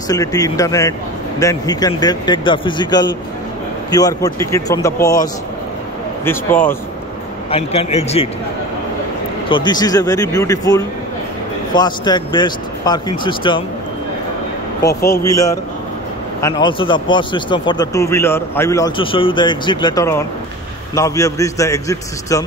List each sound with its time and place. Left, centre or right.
0.1 s speech: centre
7.5 s a man's voice: centre
9.5 s speech: centre
14.8 s a man's voice: left
15.3 s speech: centre